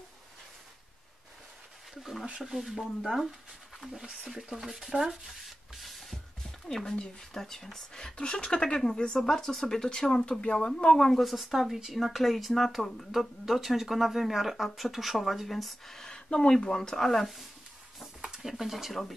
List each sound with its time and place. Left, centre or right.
2.4 s speech: centre
4.1 s rub: centre
6.7 s speech: centre
8.0 s speech: left
11.1 s speech: centre
16.1 s a sound: centre
16.5 s speech: centre
18.4 s speech: centre